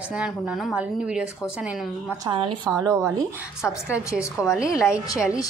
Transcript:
అనుకుంటున్నాను. మరిన్ని వీడియోస్ కోసం నేను మా ఛానల్ని ఫాలో అవ్వాలి, సబ్స్క్రైబ్ చేసుకోవాలి, లైక్ చేయాలి.